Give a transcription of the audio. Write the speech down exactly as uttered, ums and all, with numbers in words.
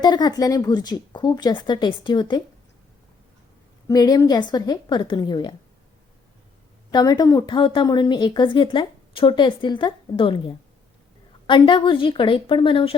Butter घातल्याने भुर्जी खूप जास्त टेस्टी होते. मीडियम गॅसवर हे परतून घेऊया. टोमॅटो मोठा होता म्हणून मी एकच घेतलाय, छोटे असतील तर दोन घ्या. अंडा भुर्जी कढईत पण बनवू शकता.